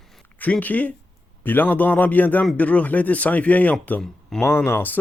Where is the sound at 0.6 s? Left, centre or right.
Left.